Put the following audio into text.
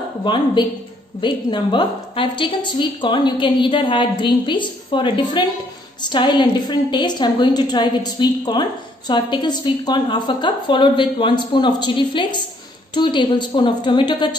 One big, big number. I have taken sweet corn. You can either add green peas. For a different style and different taste, I am going to try with sweet corn. So I have taken sweet corn half a cup, followed with 1 spoon of chili flakes, 2 tablespoons of tomato ketchup.